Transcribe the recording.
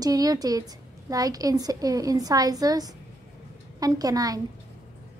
Anterior teeth like incisors and canine.